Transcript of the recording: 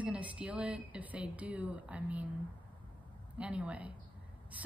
Gonna steal it. If they do, I mean, anyway.